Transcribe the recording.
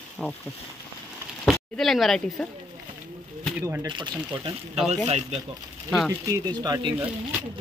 Okay, ಇದೆಲ್ಲ ಏನು variety sir? ಇದು 100% cotton, double size ಬೇಕು. 350 ಇದೆ ಸ್ಟಾರ್ಟಿಂಗ್.